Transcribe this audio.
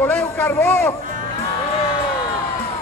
Voleu carbó?